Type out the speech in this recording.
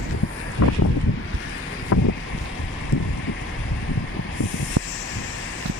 (no speech)